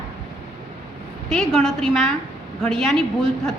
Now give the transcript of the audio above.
તે ગણતરીમાં ઘડિયાની ભૂલ થતી.